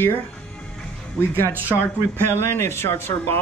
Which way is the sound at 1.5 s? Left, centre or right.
Right.